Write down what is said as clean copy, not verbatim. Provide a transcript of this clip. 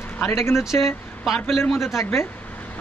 আর এটা কিন্তু হচ্ছে পার্পেলের মধ্যে থাকবে।